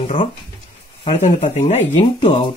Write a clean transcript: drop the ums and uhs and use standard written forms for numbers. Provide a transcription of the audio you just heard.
பண்றோம். அடுத்து வந்து பார்த்தீங்கன்னா in to out.